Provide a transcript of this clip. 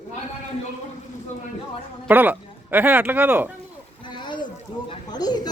పడాలా? ఏహే, అట్లా కాదు.